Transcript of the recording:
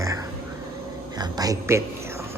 Yan, pahigpit.